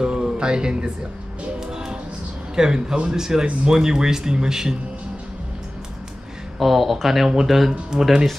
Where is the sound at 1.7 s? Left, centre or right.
Centre.